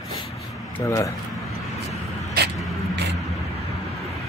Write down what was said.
Mana.